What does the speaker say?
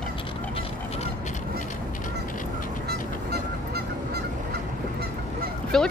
I feel like